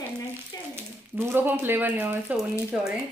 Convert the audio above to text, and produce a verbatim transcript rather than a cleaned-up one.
দু রকম ফ্লেভার নেওয়া হয়েছে, ও নিয়েছে অরেঞ্জ।